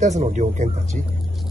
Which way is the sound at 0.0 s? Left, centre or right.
Right.